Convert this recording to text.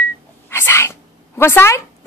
Outside. Go outside.